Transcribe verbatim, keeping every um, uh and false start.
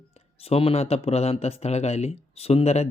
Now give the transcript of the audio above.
ಸೋಮನಾಥಪುರದಂಥ ಸ್ಥಳಗಳಲ್ಲಿ ಸುಂದರ.